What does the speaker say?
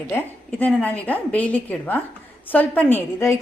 ಇದೆ. ಇದನ್ನು ನಾವೀಗ ಬೇಯಲಿಕ್ಕೆ ಇಡುವ. ಸ್ವಲ್ಪ ನೀರು.